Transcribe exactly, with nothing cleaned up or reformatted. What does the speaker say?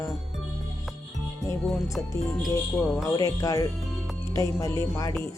ನೀವು ಒಂದು ಸತಿ ಹಿಂಗೆ ಕೋ ಅವರೆಕಾಳು ಟೈಮಲ್ಲಿ ಮಾಡಿ.